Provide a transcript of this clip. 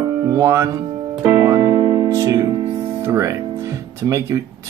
1, 1, 2, 3. To make